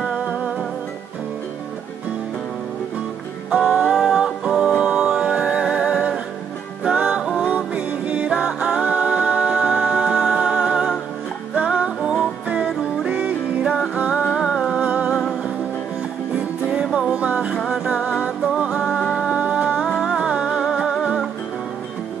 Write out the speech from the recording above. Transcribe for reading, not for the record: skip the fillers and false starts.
ʻO ʻoe tāʻu mihiraʻa, tāʻu feruriraʻa, i te mau mahana atoʻa.